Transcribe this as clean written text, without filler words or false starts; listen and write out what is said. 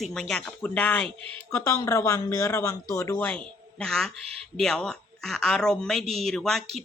สิ่งบางอย่างกับคุณได้ ก็ต้องระวังเนื้อระวังตัวด้วยนะคะ เดี๋ยวอารมณ์ไม่ดีหรือว่าคิด